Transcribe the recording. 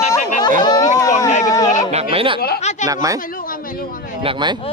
กล่องใหญ่กว่าตัวแล้ว หนักไหมเนี่ยหนักไหม หนักไหม